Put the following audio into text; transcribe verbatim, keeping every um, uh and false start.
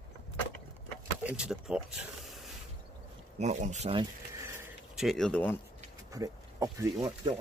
Into the pot. One at one side. Take the other one, put it opposite. You want, don't